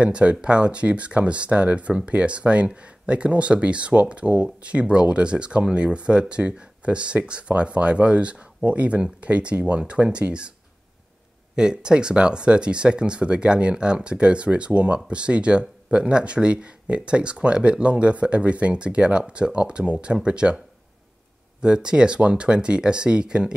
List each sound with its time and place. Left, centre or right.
0.0 s speech: centre
11.5 s speech: centre